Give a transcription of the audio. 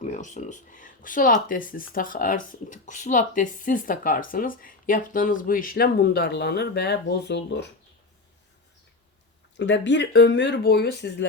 Takmıyorsunuz. Gusül abdestsiz takarsınız. Yaptığınız bu işlem mundarlanır ve bozulur. Ve bir ömür boyu sizlere.